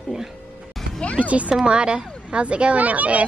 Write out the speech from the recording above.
No. Get you some water. How's it going out there?